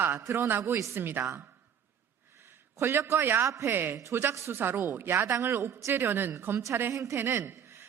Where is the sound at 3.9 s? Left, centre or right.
Right.